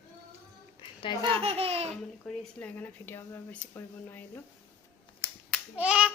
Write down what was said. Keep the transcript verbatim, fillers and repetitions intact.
তাই যে আমনি কৰি আছিলে, সেইকাৰণে ভিডিঅ' বেছি কৰিব নোৱাৰিলোঁ।